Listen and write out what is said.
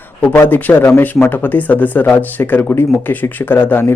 ಉಪಾಧ್ಯಕ್ಷ ರಮೇಶ್ ಮಠಪತಿ, ಸದಸ್ಯ ರಾಜಶೇಖರ್ ಗುಡಿ, ಮುಖ್ಯ ಶಿಕ್ಷಕರಾದ ಅನಿಲ್.